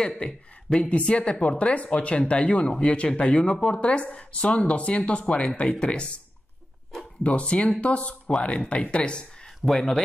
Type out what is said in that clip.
27 por 3, 81. Y 81 por 3 son 243. 243. Bueno, de